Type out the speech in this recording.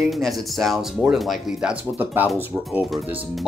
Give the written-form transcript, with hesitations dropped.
As it sounds, more than likely that's what the battles were over, this